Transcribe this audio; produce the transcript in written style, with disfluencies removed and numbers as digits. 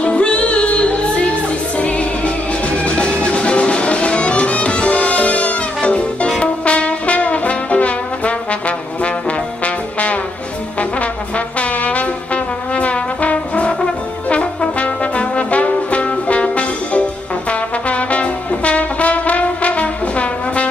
Route 66.